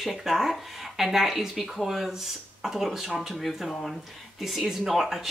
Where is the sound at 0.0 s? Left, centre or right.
Centre.